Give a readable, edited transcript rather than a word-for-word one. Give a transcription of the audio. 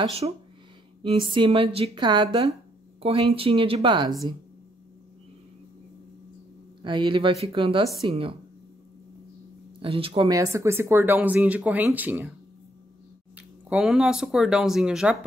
Em cima de cada correntinha de base. Aí, ele vai ficando assim, ó. A gente começa com esse cordãozinho de correntinha. Com o nosso cordãozinho já